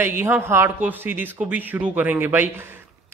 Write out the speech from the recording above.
आएगी, हम hardcore series को भी शुरू करेंगे भाई।